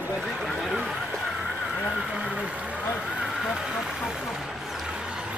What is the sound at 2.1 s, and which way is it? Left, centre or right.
Vehicle, centre.